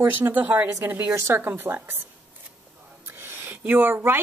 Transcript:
Portion of the heart is going to be your circumflex. Your right